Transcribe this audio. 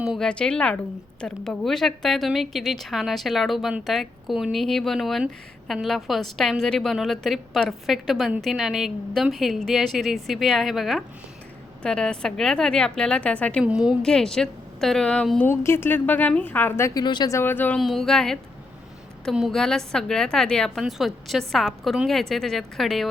मुगाचे लाडू. तर बघू शकताय तुम्ही किती छान असे लाडू बनताय. कोणीही बनवून त्यांना फर्स्ट टाईम जरी बनवलं तरी परफेक्ट बनतील आणि एकदम हेल्दी अशी रेसिपी आहे बघा. तर सगळ्यात आधी आपल्याला त्यासाठी मूग घ्यायचे. तर मूग घेतलेत बघा मी, अर्धा किलोच्या जवळजवळ मूग आहेत. तर मुगाला सगळ्यात आधी आपण स्वच्छ साफ करून घ्यायचे, त्याच्यात खडे.